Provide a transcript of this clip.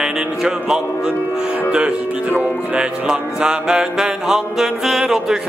Ingewanden. De hippiedroom glijdt langzaam uit mijn handen weer op de